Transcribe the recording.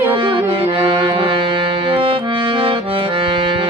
বলল।